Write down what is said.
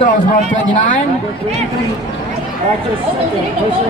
Throws for 29. That's your second personal.